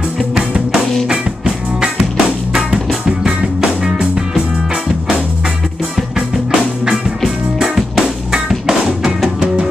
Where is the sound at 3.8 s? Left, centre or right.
Centre.